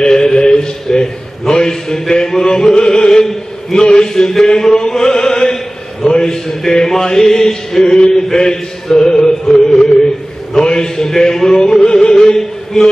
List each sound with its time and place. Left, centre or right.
0.0 s a sound: centre
4.1 s chant: centre
6.2 s music: centre
10.5 s music: centre